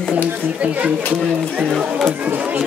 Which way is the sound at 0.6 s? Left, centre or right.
Right.